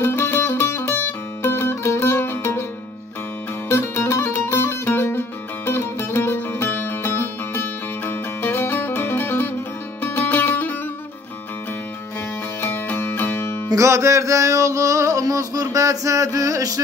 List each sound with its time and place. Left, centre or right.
0.0 s music: left
3.6 s music: left
12.6 s music: left
13.7 s a sound: right